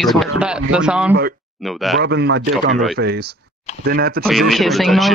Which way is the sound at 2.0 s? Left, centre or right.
Right.